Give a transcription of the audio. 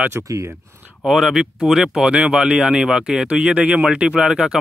आ चुकी है और अभी पूरे पौधे में बाली आनी बाकी है। तो ये देखिए मल्टीप्लायर का।